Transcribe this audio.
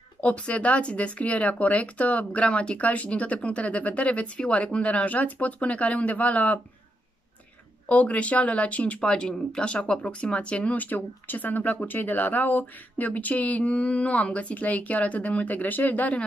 Obsedați de scrierea corectă, gramatical și din toate punctele de vedere, veți fi oarecum deranjați. Pot spune că are undeva la o greșeală la 5 pagini, așa cu aproximație. Nu știu ce s-a întâmplat cu cei de la RAO, de obicei nu am găsit la ei chiar atât de multe greșeli, dar în